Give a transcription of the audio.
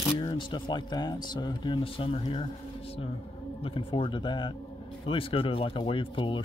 Here and stuff like that. So during the summer here, so looking forward to that. At least go to like a wave pool or